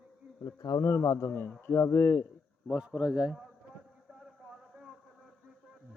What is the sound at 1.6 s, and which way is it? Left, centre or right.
Speech, left.